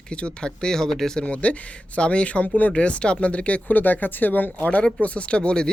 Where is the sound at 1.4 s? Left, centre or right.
Left.